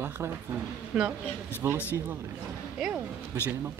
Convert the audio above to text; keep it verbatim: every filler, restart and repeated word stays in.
Chrápu. No. Z bolestí hlavy. Jo. Protože nemám.